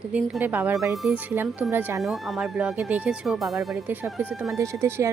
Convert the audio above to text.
এতদিন ধরে বাবার বাড়িতেই ছিলাম, তোমরা জানো, আমার ব্লগে দেখেছো, বাবার বাড়িতে সব কিছু তোমাদের সাথে শেয়ার।